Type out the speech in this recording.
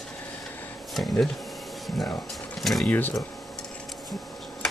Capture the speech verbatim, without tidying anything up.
Painted. Now I'm going to use a